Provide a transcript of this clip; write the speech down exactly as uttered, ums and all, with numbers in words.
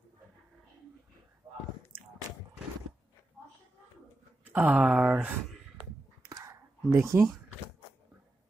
আর দেখি।